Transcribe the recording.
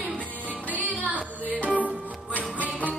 Make little lips where we can.